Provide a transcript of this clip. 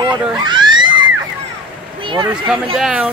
Water. Water's coming down.